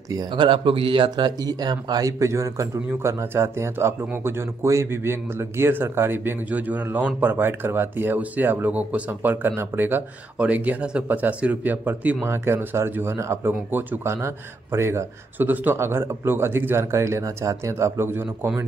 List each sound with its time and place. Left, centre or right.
0.3 s a man's voice: right